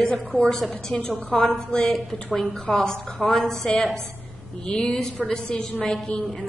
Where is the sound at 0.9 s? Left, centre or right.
Centre.